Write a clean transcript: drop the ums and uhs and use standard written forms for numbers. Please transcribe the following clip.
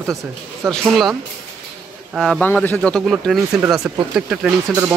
করতেছে। স্যার শুনলাম বাংলাদেশে যতগুলো ট্রেনিং সেন্টার আছে প্রত্যেকটা ট্রেনিং সেন্টার।